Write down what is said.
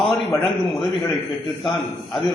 வாரி வழங்கும் உதவிகளை பெற்றுத்தான் அது.